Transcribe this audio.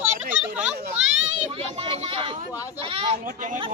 ค่ารถยังไม่พอ